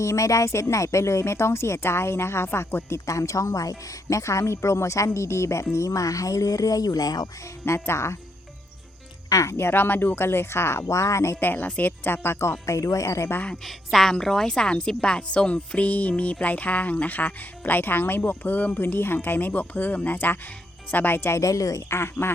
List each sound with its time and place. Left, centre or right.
0.0 s speech: left
3.1 s speech: left
7.6 s speech: left
9.5 s speech: left
11.3 s speech: left
13.7 s a woman's voice: centre; by 18.8 s left
18.8 s speech: left
21.3 s speech: left